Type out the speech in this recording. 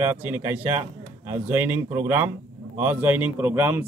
Chini kaisa joining program, o joining program.